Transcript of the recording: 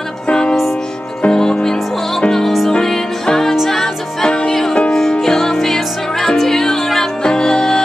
I promise the cold winds won't blow. So in hard times I found you, your fear surrounds you, wrap my love.